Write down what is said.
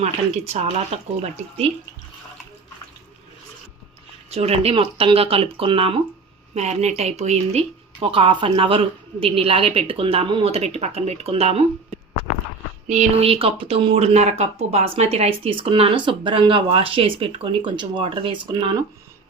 మటన్కి చాలా తక్కువ పట్టిద్ది. చూడండి, మొత్తంగా కలుపుకున్నాము. మ్యారినేట్ అయిపోయింది. ఒక half an hour దీన్ని ఇలాగే పెట్టుకుందాము. మూత పెట్టి పక్కన పెట్టుకుందాము. నేను ఈ కప్పుతో 3.5 కప్పు బాస్మతి రైస్ తీసుకున్నాను. శుభ్రంగా వాష్ చేసి పెట్టుకొని కొంచెం వాటర్ వేసుకున్నాను.